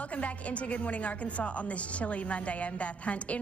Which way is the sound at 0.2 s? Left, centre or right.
Left.